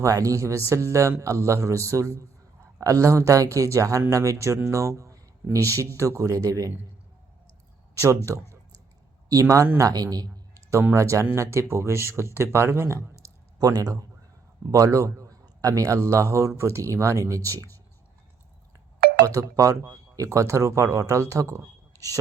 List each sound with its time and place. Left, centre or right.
0.0 s speech: right
7.9 s a man's voice: right
14.7 s speech: right
19.2 s speech: right
21.9 s a sound: right